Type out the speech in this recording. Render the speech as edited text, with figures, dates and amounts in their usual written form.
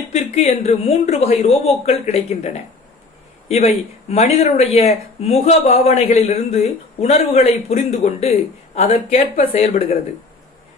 நடிப்பிற்கு என்று மூன்று வகை ரோபோக்கள் கிடைக்கின்றன. இவை மனிதருடைய முகபாவனைகளிலிருந்து உணர்வுகளை புரிந்து கொண்டு அதற்கேற்ப செயல்படுகிறது.